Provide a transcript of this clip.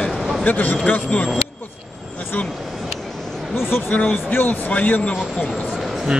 Это жидкостной компас, то есть он, ну, собственно, он сделан с военного компаса.